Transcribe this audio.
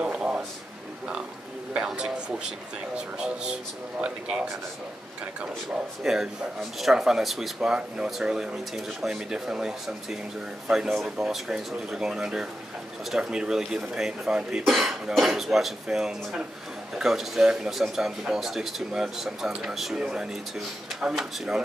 On balancing forcing things versus letting the game kind of come to you. Yeah, I'm just trying to find that sweet spot. You know, it's early. I mean, teams are playing me differently. Some teams are fighting over ball screens. Some teams are going under. So it's tough for me to really get in the paint and find people. You know, I was watching film with the coaching staff. You know, sometimes the ball sticks too much. Sometimes I'm not shooting when I need to. So, you know, I'm